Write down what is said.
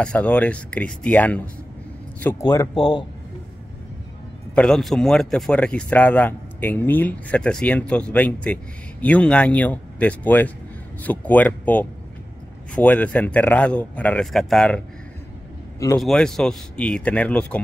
Cazadores cristianos. Su muerte fue registrada en 1720 y un año después su cuerpo fue desenterrado para rescatar los huesos y tenerlos como